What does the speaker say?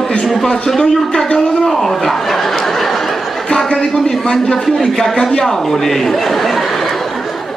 Sul passato io caca la trota! Caca di conigli, mangiafiori, cacadiavoli!